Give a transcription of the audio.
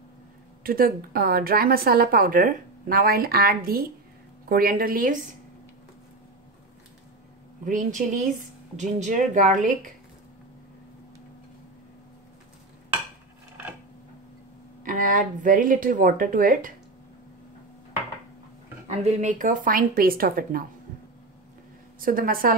To the dry masala powder, now I'll add the coriander leaves, green chilies, ginger, garlic, and add very little water to it, and we'll make a fine paste of it now. So the masala